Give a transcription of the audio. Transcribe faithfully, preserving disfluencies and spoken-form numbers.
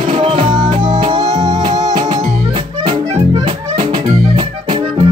Robado.